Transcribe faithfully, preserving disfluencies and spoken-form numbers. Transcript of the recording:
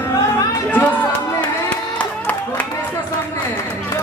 जो सामने है वो हमेशा सामने है।